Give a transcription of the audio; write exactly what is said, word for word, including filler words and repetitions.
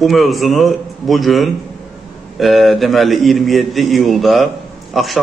Bu mövzunu bu gün e, deməli iyirmi yeddi iyulda axşam.